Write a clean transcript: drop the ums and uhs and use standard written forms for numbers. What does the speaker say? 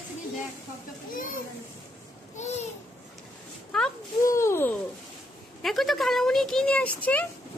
আব্বু দেখো তো খালামুনি কি নিয়ে আসছে।